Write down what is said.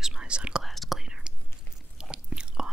Use my sunglass cleaner.